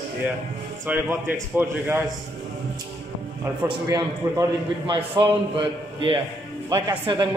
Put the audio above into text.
Yeah, sorry about the exposure, guys. Unfortunately, I'm recording with my phone, but yeah, like I said, I'm